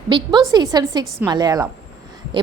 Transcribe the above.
Bigg Boss season 6 Malayalam.